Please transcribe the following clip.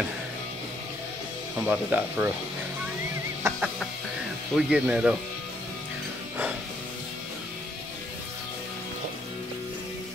I'm about to die for real. We getting there though.